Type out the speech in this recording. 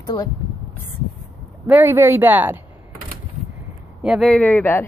The lips. Very, very bad. Yeah, very, very bad.